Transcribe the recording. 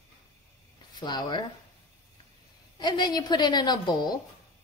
Flour. And then you put it in a bowl.